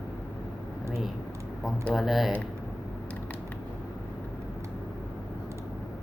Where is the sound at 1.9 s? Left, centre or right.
Centre.